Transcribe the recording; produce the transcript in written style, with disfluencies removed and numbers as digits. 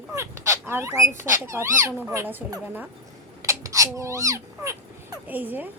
আর কারোর সাথে কথা কোনো বলা চলবে না। তো এই যে।